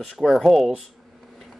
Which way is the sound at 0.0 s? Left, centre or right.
Centre.